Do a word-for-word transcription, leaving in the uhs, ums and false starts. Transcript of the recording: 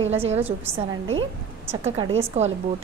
ఎలా చేయాలో చూపిస్తానండి. చక్కగా కడిగేసుకోవాలి బోటి.